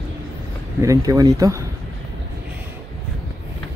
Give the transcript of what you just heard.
Miren qué bonito.